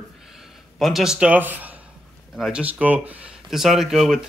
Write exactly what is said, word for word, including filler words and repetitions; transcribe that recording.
Bunch of stuff, and I just go decided to go with.